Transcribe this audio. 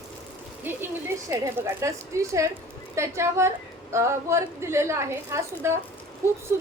ही English shade आहे बघा, dusty shade, त्याच्यावर वर्क दिलेला आहे. हा सुद्धा खूप सुंदर.